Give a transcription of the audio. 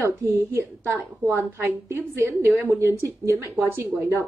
Thì hiện tại hoàn thành tiếp diễn nếu em muốn nhấn mạnh quá trình của hành động.